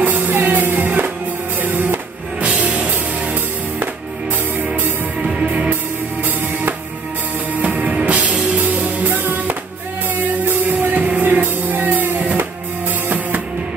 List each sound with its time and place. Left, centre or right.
0.0 s music: right
2.4 s music: right
5.2 s music: right
7.6 s music: right
9.1 s music: right